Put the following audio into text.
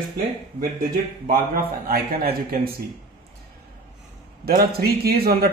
Display with digit, bar graph and icon, as you can see. There are three keys on the